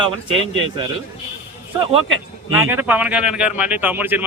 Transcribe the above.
Change చేశారు. So okay, నాకైతే పవన్ కళ్యాణ్ గారు మళ్ళీ తమ్ముడు సినిమా.